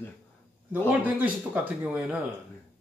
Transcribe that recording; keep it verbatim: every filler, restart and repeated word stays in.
근데 Old English Dog 같은 경우에는.